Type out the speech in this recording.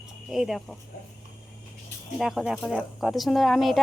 এই দেখো দেখো দেখো দেখো কত সুন্দর। আমি এটা।